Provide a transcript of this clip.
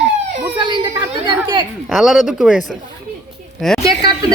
মুরসালিনটা কাটতে দেন কেক। আল্লাহরে দুঃখ পেয়েছে। কেক কাটতে।